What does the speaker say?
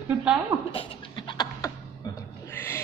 Tahu.